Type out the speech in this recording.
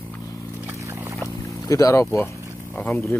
Tidak roboh, alhamdulillah.